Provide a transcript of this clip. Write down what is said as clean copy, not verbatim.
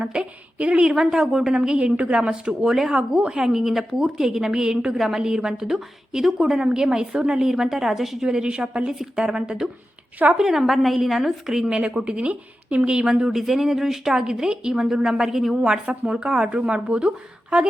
ಕಾಣುತ್ತೆ. ಇದರಲ್ಲಿ ಇರುವಂತಹ ಗೋಲ್ಡ್ ನಮಗೆ 8 ಗ್ರಾಮ್ ಅಷ್ಟು, ಓಲೆ ಹಾಗೂ ಹ್ಯಾಂಗಿಂಗಿಂದ ಪೂರ್ತಿಯಾಗಿ ನಮಗೆ 8 ಗ್ರಾಮಲ್ಲಿ ಇರುವಂಥದ್ದು. ಇದು ಕೂಡ ನಮಗೆ ಮೈಸೂರಿನಲ್ಲಿ ಇರುವಂಥ ರಾಜೇಶ್ ಜ್ಯುವೆಲರಿ ಶಾಪಲ್ಲಿ ಸಿಗ್ತಾ ಇರುವಂಥದ್ದು. ಶಾಪಿನ ನಂಬರ್ನ ಇಲ್ಲಿ ನಾನು ಸ್ಕ್ರೀನ್ ಮೇಲೆ ಕೊಟ್ಟಿದ್ದೀನಿ. ನಿಮಗೆ ಈ ಒಂದು ಡಿಸೈನ್ ಏನಾದರೂ ಇಷ್ಟ ಆಗಿದ್ರೆ ಈ ಒಂದು ನಂಬರ್ಗೆ ನೀವು ವಾಟ್ಸಪ್ ಮೂಲಕ ಆರ್ಡ್ರ್ ಮಾಡ್ಬೋದು. ಹಾಗೆ.